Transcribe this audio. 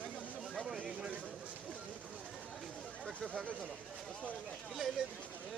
Success ಆಗೈತಲ್ಲ. ಇಲ್ಲ ಇಲ್ಲ.